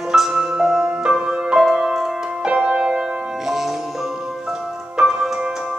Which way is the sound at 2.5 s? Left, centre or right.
Right.